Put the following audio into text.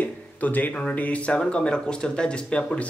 तो JEE 27 का मेरा कोर्स चलता है, जिसपे आपको।